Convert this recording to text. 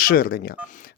Розширення.